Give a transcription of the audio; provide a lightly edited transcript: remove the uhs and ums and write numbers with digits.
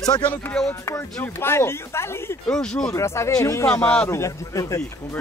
Só que eu não queria outro esportivo. Meu palhinho tá ali. Eu juro, tinha um Camaro. Eu vi,